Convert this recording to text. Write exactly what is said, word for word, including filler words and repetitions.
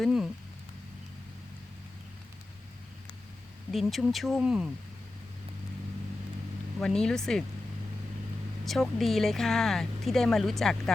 น ดินชุ่มๆ วันนี้รู้สึก โชคดีเลยค่ะ ที่ได้มารู้จักกับ